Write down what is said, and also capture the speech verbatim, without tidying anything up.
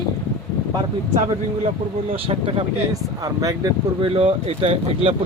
Per piece চাবের রিংগুলো পড়বে হলো ষাট টাকা পিস, আর ম্যাগনেট পড়বে হলো এটা এগুলা।